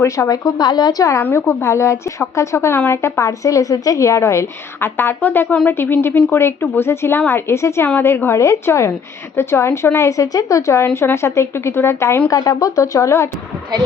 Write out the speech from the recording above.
সবাই খুব ভালো আছো আর আমিও খুব ভালো আছি। সকাল সকাল আমার একটা পার্সেল এসেছে হেয়ার অয়েল। আর তারপর দেখো আমরা টিফিন টিফিন করে একটু বসেছিলাম, আর এসেছে আমাদের ঘরে চয়ন। তো চয়ন সোনা এসেছে, তো চয়ন সোনার সাথে একটু কিছুটা টাইম কাটাবো। তো চলো। আর কোথায়?